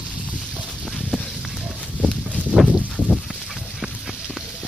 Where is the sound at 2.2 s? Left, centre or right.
Right.